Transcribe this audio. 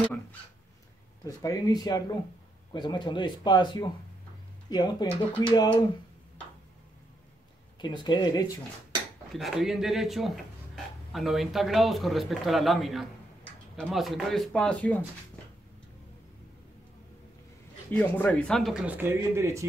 Entonces, para iniciarlo, comenzamos echando despacio y vamos poniendo cuidado que nos quede derecho, que nos quede bien derecho a 90 grados con respecto a la lámina. Vamos haciendo despacio y vamos revisando que nos quede bien derechito.